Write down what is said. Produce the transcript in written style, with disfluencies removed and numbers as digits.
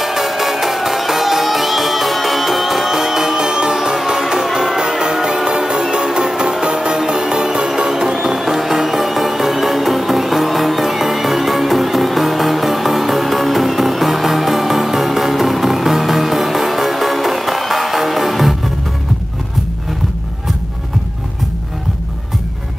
(no speech)